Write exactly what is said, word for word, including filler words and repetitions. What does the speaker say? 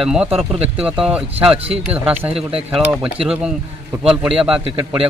ମୋ ତରଫରୁ ବ୍ୟକ୍ତିଗତ ଇଚ୍ଛା ଅଛି ଯେ ଧଡ଼ାସାହିରେ ଗୋଟେ ଖେଳ ବଞ୍ଚି ରହୁ ଏବଂ ଫୁଟବଲ ପଡ଼ିଆ ବା କ୍ରିକେଟ ପଡ଼ିଆ।